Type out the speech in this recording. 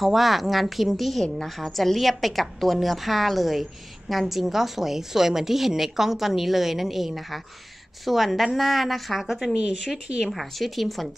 เพราะว่างานพิมพ์ที่เห็นนะคะ จะเรียบไปกับตัวเนื้อผ้าเลย งานจริงก็สวยสวยเหมือนที่เห็นในกล้องตอนนี้เลยนั่นเองนะคะ ส่วนด้านหน้านะคะก็จะมีชื่อทีมค่ะ ชื่อทีมฝน